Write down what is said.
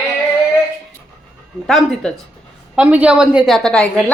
थांब तिथंच. मी जेवण देते आता टायगरला.